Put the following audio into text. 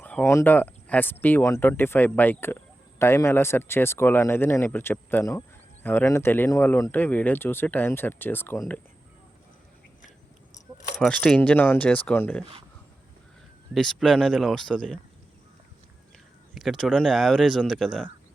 Honda SP 125 bike time ఎలా set చేసుకోవాలనేది నేను ఇప్పుడు చెప్తాను. ఎవరైనా తెలియని వాళ్ళు ఉంటే వీడియో చూసి టైం సెట్ చేసుకోండి. First engine on చేసుకోండి. డిస్ప్లే అనేది ఇలా వస్తుంది. ఇక్కడ చూడండి, యావరేజ్ ఉంది కదా.